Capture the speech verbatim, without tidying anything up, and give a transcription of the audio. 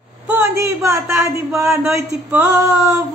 Bom dia, boa tarde, boa noite, povo!